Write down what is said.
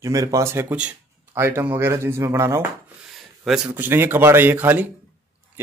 जो मेरे पास है कुछ आइटम वगैरह जिनसे मैं बना रहा हूँ। वैसे तो कुछ नहीं है, कबाड़ा ये खाली।